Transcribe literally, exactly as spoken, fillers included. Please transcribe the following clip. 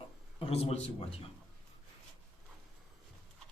Розвальцювати його.